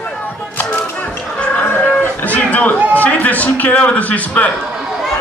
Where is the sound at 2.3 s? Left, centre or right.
Left.